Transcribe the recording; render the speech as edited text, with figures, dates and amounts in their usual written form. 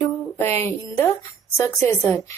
In the successor.